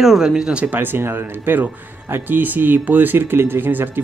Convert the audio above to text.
Pero realmente no se parece nada en el perro. Aquí sí puedo decir que la inteligencia artificial